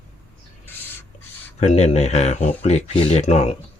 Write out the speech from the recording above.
เพิ่นเน้นใน56เลขพี่เลขน้อง